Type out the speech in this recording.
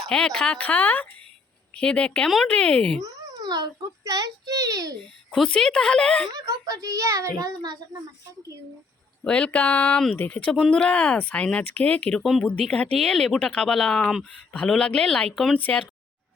হ্যাঁ, খা খা, খেয়ে দেখ কেমন রে। খুব টেস্টি। খুশি তাহলে? খুব টেস্টি। আমার ভালো মাছ না মাছ। Thank you. Welcome. দেখেছো বন্ধুরা, সাইনাজকে কীরকম বুদ্ধি খাটিয়ে লেবুটা খাওয়ালাম। ভালো লাগলে like, comment, share.